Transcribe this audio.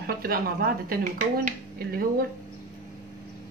نحط بقى مع بعض تاني مكون اللي هو.